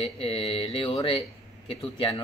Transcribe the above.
Le ore che tutti hanno.